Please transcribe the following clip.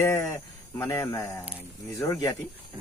মানে নিজৰ জ্ঞাতি।